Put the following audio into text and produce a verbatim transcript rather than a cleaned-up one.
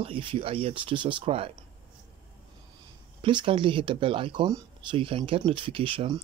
If you are yet to subscribe. Please kindly hit the bell icon so you can get notification.